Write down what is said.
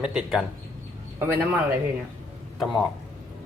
ไม่ติดกัน มันเป็นน้ำมันอะไรพี่เนี่ย กระหมอก